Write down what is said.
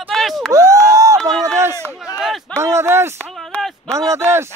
Bangladesh, Bangladesh, Bangladesh.